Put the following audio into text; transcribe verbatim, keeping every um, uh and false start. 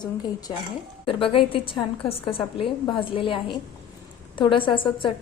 घ्यायचे आहे. तर बघा, इथे छान खसखस आपले भाजलेले आहे. थोडंसं असं चट.